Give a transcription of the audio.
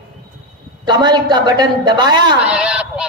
कमल का बटन दबाया।